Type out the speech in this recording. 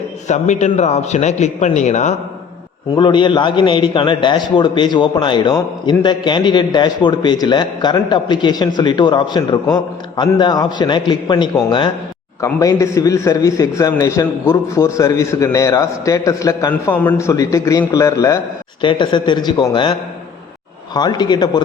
சப்மிட்ன்ற ஆப்ஷனை கிளிக் பண்ணிங்கன்னா உங்களுடைய லாகின் ஐடிக்கான dashboard page open ஆகிடும். இந்த கேண்டிடேட் டேஷ்போர்டு பேஜில் கரண்ட் அப்ளிகேஷன் சொல்லிட்டு ஒரு ஆப்ஷன் இருக்கும். அந்த ஆப்ஷனை கிளிக் பண்ணிக்கோங்க. Combined Civil Service Examination Group 4 சர்வீஸுக்கு நேராக ஸ்டேட்டஸில் கன்ஃபார்ம்னு சொல்லிட்டு க்ரீன் கலரில் ஸ்டேட்டஸை தெரிஞ்சுக்கோங்க. ஹால் டிக்கெட்டை பொறுத்த.